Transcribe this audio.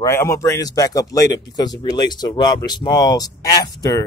Right? I'm going to bring this back up later because it relates to Robert Smalls after.